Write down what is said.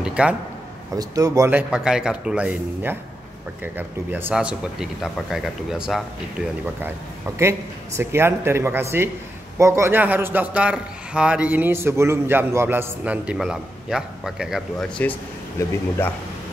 Matikan. Habis itu boleh pakai kartu lain ya. Pakai kartu biasa seperti kita pakai kartu biasa, itu yang dipakai. Oke, sekian, terima kasih. Pokoknya harus daftar hari ini sebelum jam 12 nanti malam ya. Pakai kartu Axis lebih mudah.